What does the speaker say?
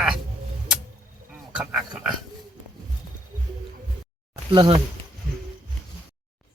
ખમા ખમા. આટલા.